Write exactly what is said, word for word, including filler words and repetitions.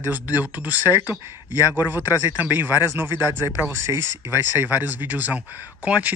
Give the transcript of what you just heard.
Deus deu tudo certo. E agora eu vou trazer também várias novidades aí pra vocês. E vai sair vários videozão com a